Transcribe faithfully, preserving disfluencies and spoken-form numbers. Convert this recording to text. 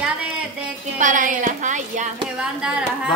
Ya de, de que para el ajá, ya. Se va a andar, ajá.